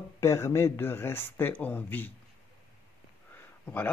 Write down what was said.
Permet de rester en vie. Voilà.